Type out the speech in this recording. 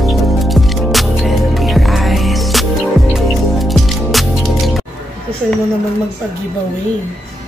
Open your eyes. Gusto mo naman magpag-giveaway.